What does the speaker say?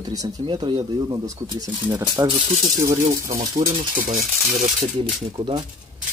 3 сантиметра, я даю на доску 3 сантиметра. Также тут я приварил арматурину, чтобы не расходились никуда.